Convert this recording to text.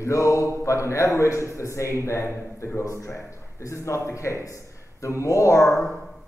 Low, but on average it's the same than the growth trend. This is not the case. The more